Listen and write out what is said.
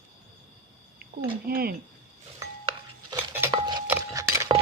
กุ้งแห้ง